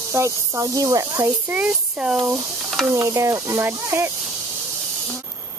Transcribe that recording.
Like soggy wet places, so we made a mud pit.